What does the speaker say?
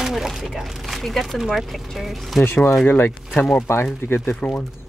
What else we got? We got some more pictures. Then she want to get like 10 more boxes to get different ones.